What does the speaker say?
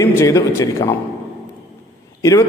ചെയ്ത് ഉച്ചരിക്കണം.